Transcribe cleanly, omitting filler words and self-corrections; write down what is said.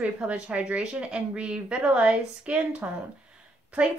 Replenish hydration and revitalize skin tone. Plate.